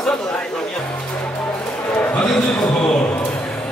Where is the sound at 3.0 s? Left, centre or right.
Left.